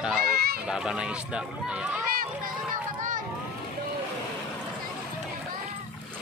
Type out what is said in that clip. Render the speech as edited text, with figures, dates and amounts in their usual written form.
Tao, nag-aabang ng isda. Ayan.